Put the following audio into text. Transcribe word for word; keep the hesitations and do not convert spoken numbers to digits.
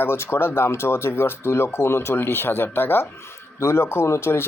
কাগজ করা। দাম চাওয়া হচ্ছে ভিউয়ার্স দুই লক্ষ উনচল্লিশ হাজার টাকা, দুই লক্ষ উনচল্লিশ।